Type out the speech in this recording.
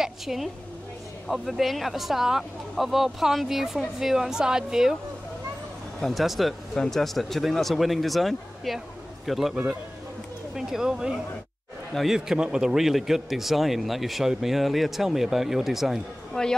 Sketching of the bin at the start of all plan view, front view and side view. Fantastic, fantastic. Do you think that's a winning design? Yeah. Good luck with it. I think it will be. Now, you've come up with a really good design that you showed me earlier. Tell me about your design. Well, you